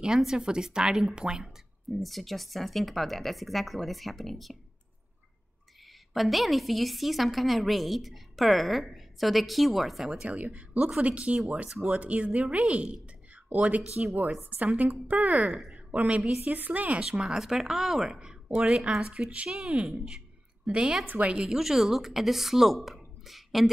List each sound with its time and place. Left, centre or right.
0.2 s speech: centre
1.9 s a woman's voice: centre
6.1 s a woman's voice: centre
10.0 s speech: centre
10.3 s a woman's voice: right
17.2 s speech: centre
19.9 s a sound: centre
21.0 s a woman's voice: right
21.5 s a woman's voice: centre